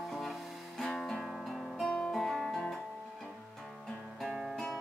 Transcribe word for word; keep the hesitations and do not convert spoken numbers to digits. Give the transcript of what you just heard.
(no speech)